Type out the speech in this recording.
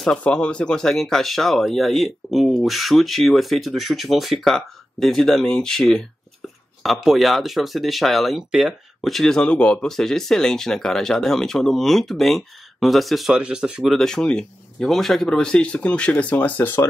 Dessa forma você consegue encaixar, ó, e aí o chute e o efeito do chute vão ficar devidamente apoiados para você deixar ela em pé utilizando o golpe. Ou seja, excelente, né, cara? A Jada realmente mandou muito bem nos acessórios dessa figura da Chun-Li. E eu vou mostrar aqui pra vocês, isso aqui não chega a ser um acessório,